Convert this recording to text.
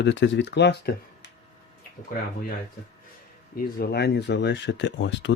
Відкласти окремо яйця і зелені залишити ось тут.